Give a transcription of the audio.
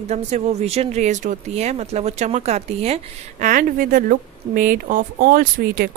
एकदम से वो विजन रेज्ड होती है, मतलब वो चमक आती है। And with a look made of all sweet.